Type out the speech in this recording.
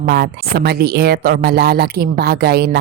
Sa maliit or malalaking bagay na.